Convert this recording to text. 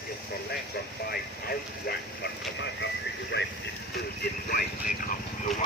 ตอนแรกตอนบ่าย เอาแวะกันเข้ามาครับ ถือไว้ติดตู้เย็นไว้นะครับ หรือว่